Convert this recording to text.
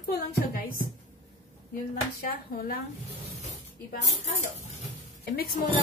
Ito lang siya, guys. Yun lang siya. Walang ibang halo. I-mix mo lang.